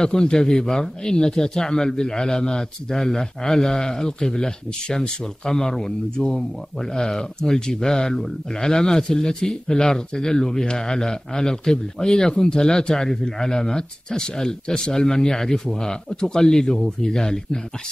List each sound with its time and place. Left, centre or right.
0.0 s speech: centre